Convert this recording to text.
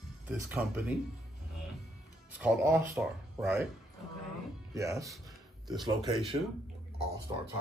This company is called All Star, right? Okay. Yes. This location, All Star.